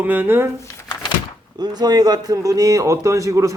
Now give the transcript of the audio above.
그러면은 은성이 같은 분이 어떤 식으로